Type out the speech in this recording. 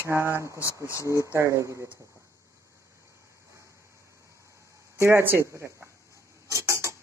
छान खुसखुशीत तळले गेलेत हो का. तिळाचे आहेत बरं का.